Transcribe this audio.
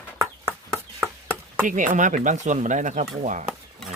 พริกนี่เอามาเป็นบางส่วนมาได้นะครับ เพราะว่า